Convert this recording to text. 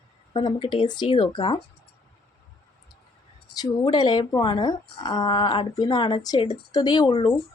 അപ്പോൾ നമുക്ക് ടേസ്റ്റ് ചെയ്ത് നോക്കാം. ചൂട് ഇലയപ്പമാണ്, അടുപ്പിൽ നിന്ന് അണച്ചെടുത്തതേ ഉള്ളൂ.